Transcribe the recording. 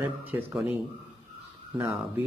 చేసుకొని నా.